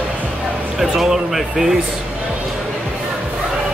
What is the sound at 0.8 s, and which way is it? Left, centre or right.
Speech, centre.